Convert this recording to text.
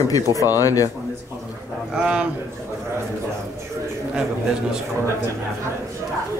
Can people find you? I have a business card.